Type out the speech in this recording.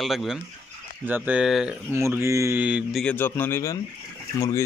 রাখবেন, যাতে মুরগির দিকে যত্ন নেবেন, মুরগি।